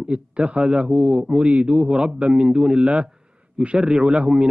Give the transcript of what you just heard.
اتخذه مريدوه ربا من دون الله يشرع لهم من.